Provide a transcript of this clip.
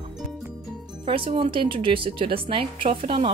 First, we want to introduce you to the snake Trophidon